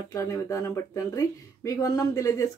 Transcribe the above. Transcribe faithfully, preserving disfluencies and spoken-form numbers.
మాట్లాడిన విధానం బట్టి తండ్రి మీకు వందనం తెలియజేసు.